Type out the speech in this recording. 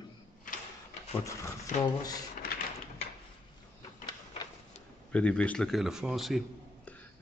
Wat gevra was by die westelike elevasie.